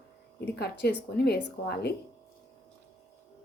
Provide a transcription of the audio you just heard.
ఇది కట్ చేసుకొని వేసుకోవాలి.